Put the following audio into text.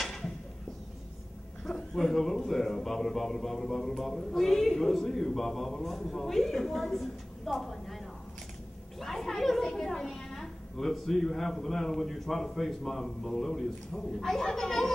Well, hello there, Bobba Bobba Bobba Bobba Bobba. Good to see you, Bobba Bobba Bobba. We want the banana. I have a sacred banana. Let's see you have the banana when you try to face my melodious tone. I have the